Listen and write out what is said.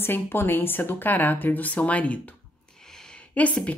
A imponência do caráter do seu marido. Esse